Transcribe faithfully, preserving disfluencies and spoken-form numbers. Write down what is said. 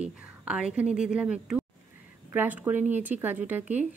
আর এখানে দিয়ে দিলাম একটু ক্রাশ করে নিয়েছি কাজুটাকে।